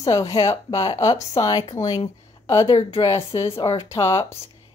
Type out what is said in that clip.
Also help by upcycling other dresses or tops.